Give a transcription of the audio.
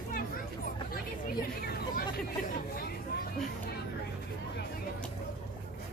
Yeah.